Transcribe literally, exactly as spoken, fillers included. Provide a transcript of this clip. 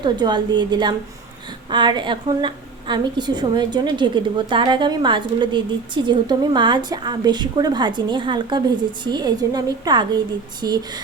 তো জল দিয়ে দিলাম। আর এখন আমি কিছু সময়ের জন্য ঢেকে দেবো। তার আগে আমি মাছগুলো দিয়ে দিচ্ছি। যেহেতু আমি মাছ বেশি করে ভাজিনি, হালকা ভেজেছি, এই জন্য আমি একটু আগেই দিচ্ছি।